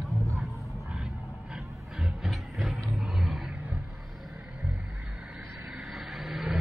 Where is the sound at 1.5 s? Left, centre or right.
Centre.